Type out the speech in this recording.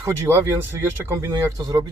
Chodziła, więc jeszcze kombinuję, jak to zrobić.